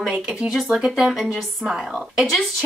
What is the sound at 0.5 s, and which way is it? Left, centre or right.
A woman's voice, centre.